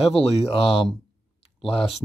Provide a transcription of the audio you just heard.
Heavily last